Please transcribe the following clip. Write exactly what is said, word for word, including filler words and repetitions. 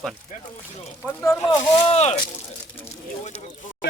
પંદર માં હોળ.